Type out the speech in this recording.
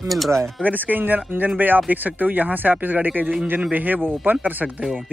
मिल रहा है। अगर इसके इंजन बे आप देख सकते हो, यहाँ से आप इस गाड़ी का जो इंजन बे है वो ओपन कर सकते हो।